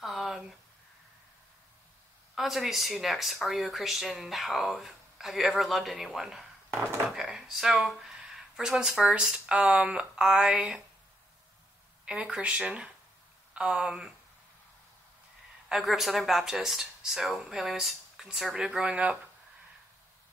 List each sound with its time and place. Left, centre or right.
0.0 s a sound: centre
2.3 s speech: centre
6.7 s speech: right
7.1 s speech: centre
12.1 s speech: centre
15.7 s speech: centre
18.9 s speech: centre